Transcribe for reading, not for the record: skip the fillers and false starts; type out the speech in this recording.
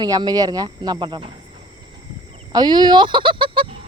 நீங்கள் அமைதியாக இருங்க, என்ன பண்ணுறேன். ஐயோ.